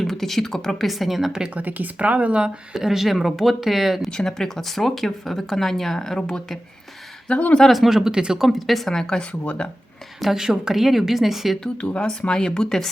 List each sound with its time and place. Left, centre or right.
0.0 s speech: centre
0.9 s a woman's voice: centre
1.5 s speech: right
2.7 s a woman's voice: centre
4.1 s speech: centre
7.3 s speech: left
7.7 s a woman's voice: centre
8.4 s a woman's voice: centre
8.9 s speech: centre
10.2 s a woman's voice: centre
11.8 s speech: left